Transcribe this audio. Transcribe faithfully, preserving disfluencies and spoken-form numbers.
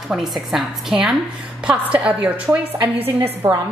twenty-six ounce can. Pasta of your choice. I'm using this Brahmi.